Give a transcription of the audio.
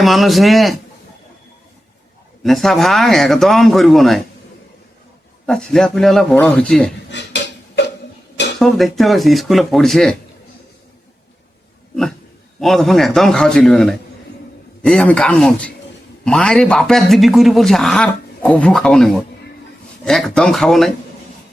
মানুষে নেশা ভাঙ একদম করব নাই। তা ছেলে পিলা বড় হচ্ছে, সব দেখতে পাচ্ছি স্কুলে পড়ছে না, মদ ভাঙ একদম খাওয়া চলবে না। এই আমি কান মলছি, মায়ের বাপের দিবি করে বলছি আর কভু খাবো না, মদ একদম খাবো নাই।